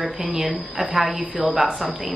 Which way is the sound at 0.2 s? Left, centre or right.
Centre.